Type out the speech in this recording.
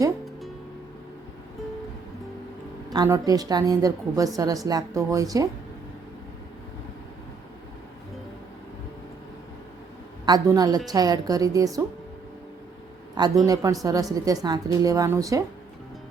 આનો ટેસ્ટ આની અંદર ખૂબ જ સરસ લાગતો હોય છે. આદુના લચ્છા એડ કરી દઈશું. આદુને પણ સરસ રીતે સાંતળી લેવાનું છે.